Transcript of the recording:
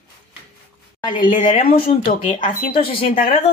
Vale, le daremos un toque a 160 grados.